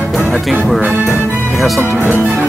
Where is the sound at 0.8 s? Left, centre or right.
Right.